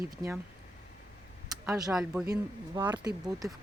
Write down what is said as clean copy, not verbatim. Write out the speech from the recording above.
Рівня. А жаль, бо він вартий бути в